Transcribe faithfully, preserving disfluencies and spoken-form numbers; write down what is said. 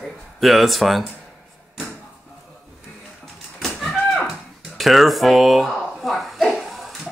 Yeah, that's fine. Careful. Oh, fuck.